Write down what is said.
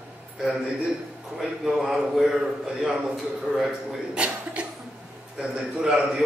And they didn't quite know how to wear a yarmulke correctly. And they put on the